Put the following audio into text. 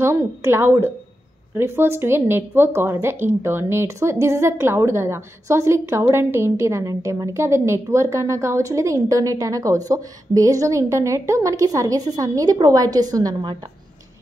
Term cloud refers to a network or the internet. So this is a cloud కదా. So అసలు ఈ cloud అంటే ఏంటి అని అంటే మనకి అది నెట్వర్క్ అయినా కావచ్చు లేదా ఇంటర్నెట్ అయినా కావచ్చు. So based on the internet మనకి సర్వీసెస్ అనేది ప్రొవైడ్ చేస్తుంది అనమాట.